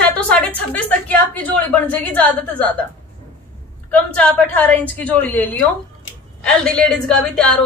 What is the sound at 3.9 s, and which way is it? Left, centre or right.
A woman's voice, centre.